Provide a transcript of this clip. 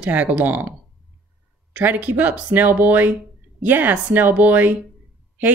Tag along. Try to keep up, Snellboy. Yeah, Snellboy. Hey,